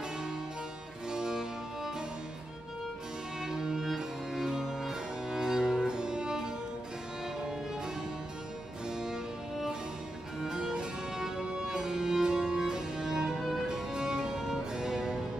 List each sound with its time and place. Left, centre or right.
1.1 s music: centre
3.3 s music: centre